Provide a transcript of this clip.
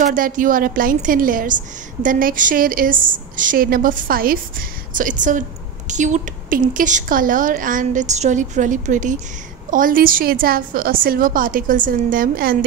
Sure that you are applying thin layers. The next shade is shade number 5. So it's a cute pinkish color and it's really really pretty. All these shades have silver particles in them and